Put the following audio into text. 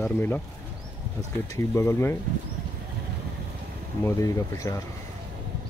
मेला, उसके ठीक बगल में मोदी जी का प्रचार।